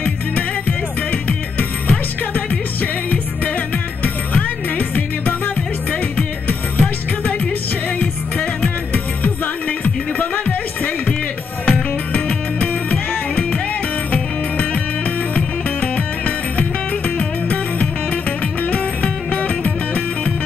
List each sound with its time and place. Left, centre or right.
0.0 s music: left